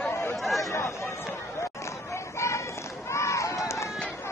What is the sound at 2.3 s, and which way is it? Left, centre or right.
Run, left.